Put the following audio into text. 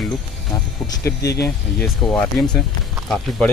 Look. यहाँ पे foot step दिए गए हैं, ये इसके ORVMs हैं, काफ़ी बड़े।